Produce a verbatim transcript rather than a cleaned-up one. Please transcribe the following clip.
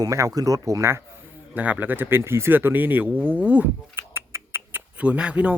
ผมไม่เอาขึ้นรถผมนะ นะครับ แล้วก็จะเป็นผีเสื้อตัวนี้นี่โอ้ สวยมากพี่น้อง